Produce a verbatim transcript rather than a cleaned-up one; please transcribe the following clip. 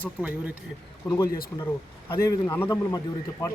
వారసత్వంగా ఎవరైతే కొనుగోలు చేసుకున్నారో, అదేవిధంగా అన్నదమ్ముల మధ్య ఎవరైతే పార్ట్.